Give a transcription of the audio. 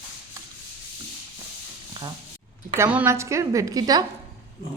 কেমন আজকের ভেটকিটা?